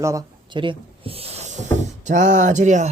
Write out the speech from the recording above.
일로 와봐, 제리야. 자, 제리야.